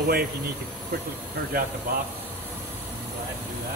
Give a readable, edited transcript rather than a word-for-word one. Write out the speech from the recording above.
Way if you need to quickly purge out the box, you can go ahead and do that.